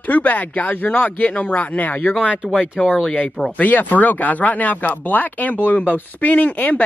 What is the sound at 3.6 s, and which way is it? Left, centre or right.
Speech, left.